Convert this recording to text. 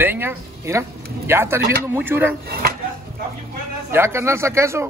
Leña, mira, ya está hirviendo mucho, mira. Ya, carnal, saca eso.